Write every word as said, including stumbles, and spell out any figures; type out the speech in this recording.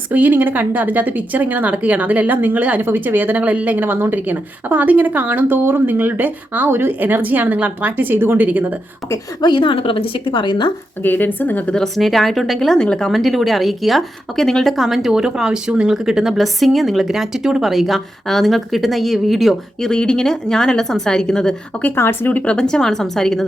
Screen ഇങ്ങനെ കണ്ട് അതിന്റെ അകത്ത് പിക്ചർ ഇങ്ങനെ നടക്കുകയാണ്. അതിലെല്ലാം നിങ്ങൾ അനുഭവിച്ച വേദനകളെല്ലാം ഇങ്ങനെ വന്നുകൊണ്ടിരിക്കുകയാണ്. അപ്പോൾ അതിങ്ങനെ കാണും തോറും നിങ്ങളുടെ ആ ഒരു എനർജിയാണ് നിങ്ങൾ അട്രാക്ട് ചെയ്തുകൊണ്ടിരിക്കുന്നത്. ഓക്കെ, അപ്പോൾ ഇതാണ് പ്രപഞ്ചശക്തി പറയുന്ന ഗൈഡൻസ്. നിങ്ങൾക്ക് ഇത് റെസനേറ്റ് ആയിട്ടുണ്ടെങ്കിൽ നിങ്ങൾ കമൻറ്റിലൂടെ അറിയിക്കുക. ഓക്കെ, നിങ്ങളുടെ കമൻറ്റ് ഓരോ പ്രാവശ്യവും നിങ്ങൾക്ക് കിട്ടുന്ന ബ്ലെസ്സിങ് നിങ്ങൾ ഗ്രാറ്റിറ്റ്യൂഡ് പറയുക. നിങ്ങൾക്ക് കിട്ടുന്ന ഈ വീഡിയോ, ഈ റീഡിങ്ങിന് ഞാനല്ല സംസാരിക്കുന്നത്. ഓക്കെ, കാർഡ്സിലൂടെ പ്രപഞ്ചമാണ് സംസാരിക്കുന്നത്.